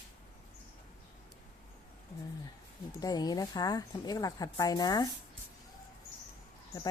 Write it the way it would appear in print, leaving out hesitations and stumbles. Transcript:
จะได้อย่างนี้นะคะทำ x หลักถัดไปนะ ต่อไป